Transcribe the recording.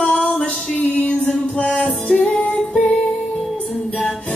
Machines and plastic rings, and I